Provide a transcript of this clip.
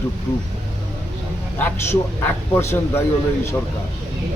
To prove 101% দায়ী হলো এই সরকার।